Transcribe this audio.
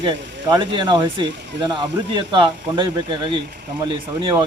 ಕಾಳಜಿಯನ್ನು ವಹಿಸಿ ಇದನ್ನು ಅಭಿವೃದ್ಧಿಯತ್ತ ಕೊಂಡೊಯ್ಯಬೇಕಾಗಿ ತಮ್ಮಲ್ಲಿ ಸವಿನಯವಾಗಿ.